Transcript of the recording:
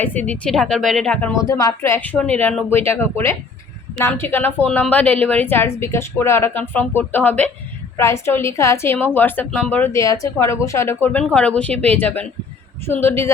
প্রাইসে দিচ্ছি ঢাকার বাইরে, ঢাকার মধ্যে মাত্র 199 টাকা করে। নাম, ঠিকানা, phone number, delivery charge বিকাশ করে অর্ডার কনফার্ম করতে হবে। প্রাইসটাও লেখা আছে, ইমো হোয়াটসঅ্যাপ নাম্বারও দেওয়া আছে। ঘরে বসে অর্ডার করবেন, ঘরে বসেই পেয়ে যাবেন। সুন্দর ডিজাইন।